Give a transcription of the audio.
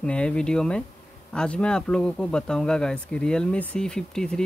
नए वीडियो में। आज मैं आप लोगों को बताऊंगा गाइस कि Realme C53